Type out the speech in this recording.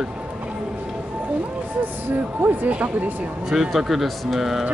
この椅子すごい贅沢ですよね。贅沢ですね。